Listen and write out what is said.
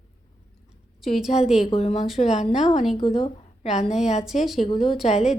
চুইঝাল দিয়ে গরুর মাংস রান্না অনেকগুলো রান্নাই আছে, সেগুলোও চাইলে।